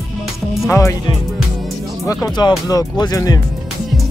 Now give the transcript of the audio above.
How are you doing? Welcome to our vlog. What's your name?